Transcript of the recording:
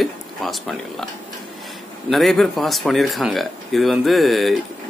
Pass பண்ணிடலாம். நிறைய பேர் பாஸ் பண்ணியிருக்காங்க. இது வந்து.